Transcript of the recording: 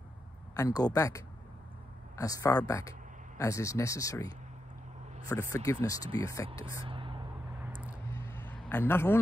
And go back as far back as is necessary for the forgiveness to be effective. And not only